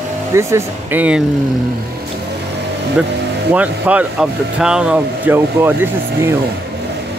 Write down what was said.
This is in the one part of the town of Yabucoa. This is new.